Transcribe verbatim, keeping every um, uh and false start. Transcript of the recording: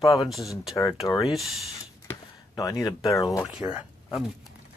Provinces and territories. No, I need a better look here. I'm.